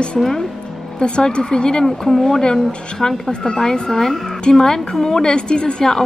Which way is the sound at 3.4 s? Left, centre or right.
Left.